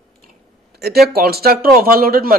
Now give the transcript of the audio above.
এতিয়া constructor overloaded মানে।